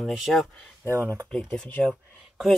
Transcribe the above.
On this shelf, they're on a complete different shelf. Chris.